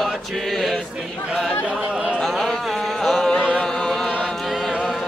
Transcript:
Чистенькая.